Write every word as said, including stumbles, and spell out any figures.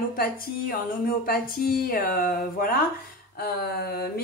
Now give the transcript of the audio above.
Allopathie, en homéopathie, euh, voilà. Euh, mais